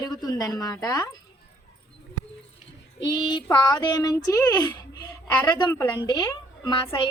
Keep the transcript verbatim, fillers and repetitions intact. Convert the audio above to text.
పెరుగుతుందనమాట. ఈ పాదేమంచి ఎర్రదుంపలండి మా సైడ్.